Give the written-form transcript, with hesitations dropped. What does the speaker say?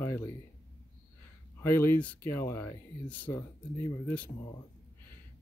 Hyles galli is the name of this moth.